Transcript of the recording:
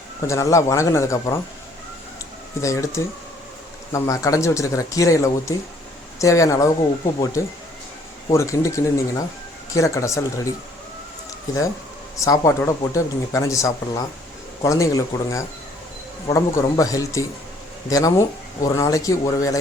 கொஞ்சம் நல்லா வணங்கினதுக்கப்புறம் இதை எடுத்து நம்ம கடைஞ்சி வச்சுருக்கிற கீரையில் ஊற்றி தேவையான அளவுக்கு உப்பு போட்டு ஒரு கிண்டு கிண்டுனீங்கன்னா கீரை கடைசல் ரெடி. இதை சாப்பாட்டோடு போட்டு நீங்கள் பிணைஞ்சி சாப்பிட்லாம். குழந்தைங்களுக்கு கொடுங்க, உடம்புக்கு ரொம்ப ஹெல்த்தி. தினமும் ஒரு நாளைக்கு ஒரு வேளை.